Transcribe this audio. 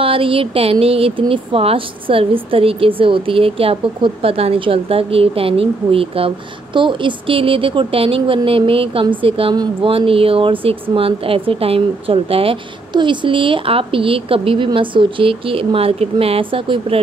और ये टैनिंग इतनी फास्ट सर्विस तरीके से होती है कि आपको खुद पता नहीं चलता कि ये टैनिंग हुई कब। तो इसके लिए देखो, टैनिंग बनने में कम से कम 1 ईयर और 6 मंथ ऐसे टाइम चलता है। तो इसलिए आप ये कभी भी मत सोचिए कि मार्केट में ऐसा कोई